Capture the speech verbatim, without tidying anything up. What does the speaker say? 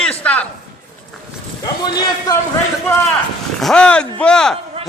Комуністам ганьба! Ганьба!